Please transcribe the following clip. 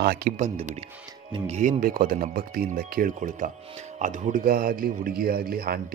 ಹಾಕಿ ಬಂದುಬಿಡಿ. ನಿಮ್ಗೆ ಏನು ಬೇಕೋ ಅದನ್ನು ಭಕ್ತಿಯಿಂದ ಕೇಳ್ಕೊಳ್ತಾ, ಅದು ಹುಡುಗ ಆಗಲಿ ಹುಡುಗಿ ಆಗಲಿ ಆಂಟಿ.